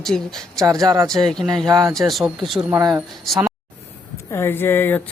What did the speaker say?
Charger আছে এখানে, ইহা আছে সব কিছুর মানে সামান। এই যে এই হচ্ছে।